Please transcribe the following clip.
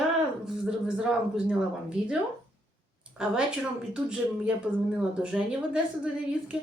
Я зранку зняла вам відео, а вечором і тут же я позвонила до Жені в Одесу, до невістки.